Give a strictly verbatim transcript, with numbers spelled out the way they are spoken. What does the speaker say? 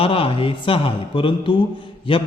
आहे, सहा आहे, परंतु या.